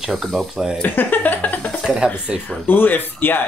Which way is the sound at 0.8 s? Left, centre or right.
Left.